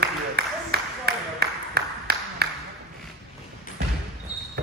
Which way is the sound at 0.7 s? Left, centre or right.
Right.